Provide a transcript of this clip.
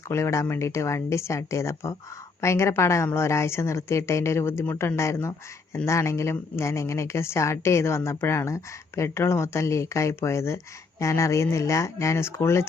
സ്കൂളിൽ വിടാൻ വേണ്ടിയിട്ട് വണ്ടി സ്റ്റാർട്ട് ചെയ്തപ്പോൾ ഭയങ്കര പാടാണ്. നമ്മൾ ഒരാഴ്ച നിർത്തിയിട്ടതിന്റെ ഒരു ബുദ്ധിമുട്ടുണ്ടായിരുന്നു. എന്താണെങ്കിലും ഞാൻ എങ്ങനെയൊക്കെയോ സ്റ്റാർട്ട് ചെയ്ത് വന്നപ്പോഴാണ് പെട്രോൾ മൊത്തം ലീക്കായി പോയത്. ഞാനറിയുന്നില്ല. ഞാൻ സ്കൂളിൽ.